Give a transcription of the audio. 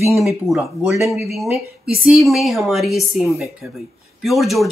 में पूरा golden weaving में, इसी में हमारी ये सेम बैक है भाई, प्योर।